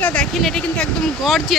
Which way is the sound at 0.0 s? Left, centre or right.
Centre.